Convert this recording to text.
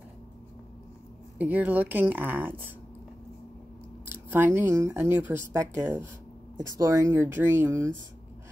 You're looking at finding a new perspective, exploring your dreams.